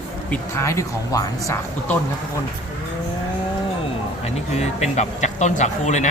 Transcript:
ปิดท้ายด้วยของหวานสาคูต้นครับทุกคน โอ้ อันนี้คือเป็นแบบจากต้นสาคูเลยนะ